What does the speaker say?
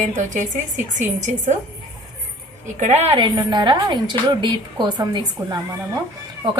Length వచ్చేసి 6 inches. ఇక్కడ 2.5 ఇంచులు డీప్ కోసం తీసుకున్నాం మనము. ఒక